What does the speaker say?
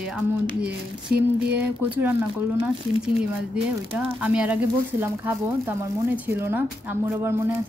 আম্মু সিম দিয়ে কচু রান্না করলো না, সিম চিংড়ি মাছ দিয়ে, ওইটা আমি এর আগে বলছিলাম খাবো, তো আমার মনে ছিল না, আম্মুর আবার মনে আছে।